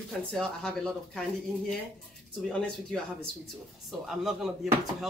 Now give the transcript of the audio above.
You can tell I have a lot of candy in here. To be honest with you, I have a sweet tooth, so I'm not gonna be able to help.